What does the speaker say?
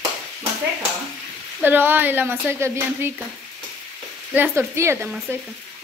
Maseca, ¿va? Pero ay, la maseca es bien rica. Las tortillas de maseca.